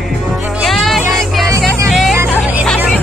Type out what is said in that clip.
Guys, আমি বিয়া।